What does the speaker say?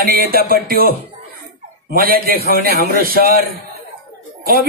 अनि यतापट्टि हो मजा देखाउने हाम्रो सर। कवि।